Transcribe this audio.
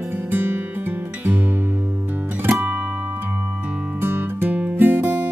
(no speech)